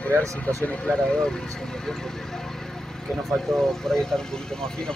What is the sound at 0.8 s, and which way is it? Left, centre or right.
Speech, centre.